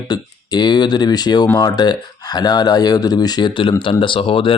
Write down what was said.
ഏതൊരു വിഷയവുമാട്ടെ, ഹലാലായ ഏതൊരു വിഷയത്തിലും തന്റെ സഹോദരൻ.